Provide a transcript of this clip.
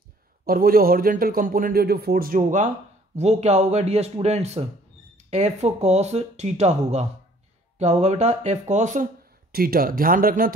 और वो जो हॉरिजॉन्टल कंपोनेंट जो फोर्स जो होगा वो क्या होगा dear students, F cos theta होगा। क्या होगा बेटा, F cos theta. ध्यान रखना।